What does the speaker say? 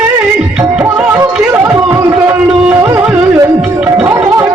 ಹೊರಳುತ್ತಿರಲು ಕಂಡು.